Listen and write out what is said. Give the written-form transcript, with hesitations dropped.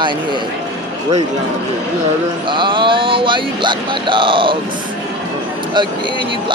Hit. Great line hit. You know that? Oh, why you block my dogs? Again, you block.